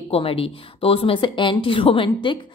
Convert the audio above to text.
Comedy, तो उसमें से एंटी रोमांटिक।